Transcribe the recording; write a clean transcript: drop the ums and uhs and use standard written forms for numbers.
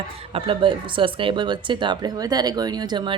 આપણા સબસ્ક્રાઈબર વધશે તો આપણે વધારે ગોયણીઓ જમાડ.